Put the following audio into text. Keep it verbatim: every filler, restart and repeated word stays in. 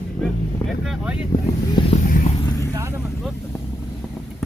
Essa é, olha. Cuidado, mano. Nossa.